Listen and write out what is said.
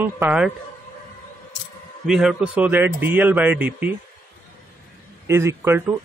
Part, we have to show that dL by dP is equal to